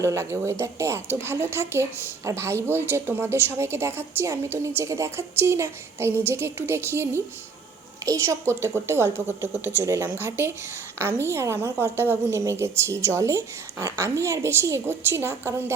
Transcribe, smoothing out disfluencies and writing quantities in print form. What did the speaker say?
লাগে, ওয়েদারটা এত ভালো থাকে। আর ভাই বলছে তোমাদের সবাইকে দেখাচ্ছি, আমি তো নিজেকে দেখাচ্ছিই না, তাই নিজেকে একটু দেখিয়ে নিই। এইসব করতে করতে গল্প করতে করতে চলে এলাম ঘাটে। আমি আর আমার কর্তাবাবু নেমে গেছি জলে, আর আমি আর বেশি এগোচ্ছি না, কারণ।